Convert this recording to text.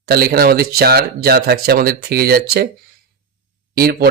তাহলে এখানে আমাদের 4 যা থাকছে আমাদের থেকে যাচ্ছে। এরপরে।